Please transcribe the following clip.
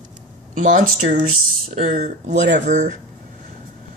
Monsters or whatever.